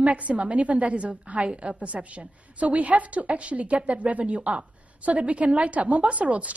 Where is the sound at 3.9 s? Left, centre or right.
Right.